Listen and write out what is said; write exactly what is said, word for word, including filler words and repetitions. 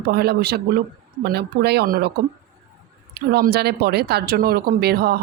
পহেলা বৈশাখগুলো মানে পুরাই অন্যরকম। রমজানে পড়ে, তার জন্য ওরকম বের হওয়া।